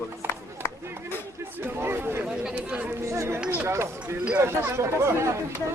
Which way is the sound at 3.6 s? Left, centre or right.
Right.